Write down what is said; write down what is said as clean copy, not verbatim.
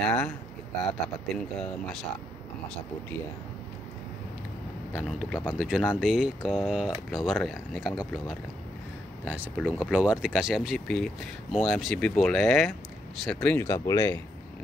Kita dapetin ke masa bodi ya. Dan untuk 87 nanti ke blower ya. Ini kan ke blower. Nah, sebelum ke blower dikasih MCB. Mau MCB boleh, screen juga boleh.